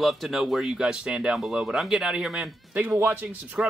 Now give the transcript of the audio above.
Love to know where you guys stand down below. But I'm getting out of here, man. Thank you for watching. Subscribe.